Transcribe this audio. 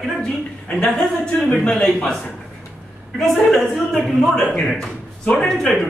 Energy, and that has actually made my life much simpler. Because I will assume that you know dark energy. So what I will try to